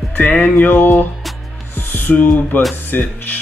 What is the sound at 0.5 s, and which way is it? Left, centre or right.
Music, left.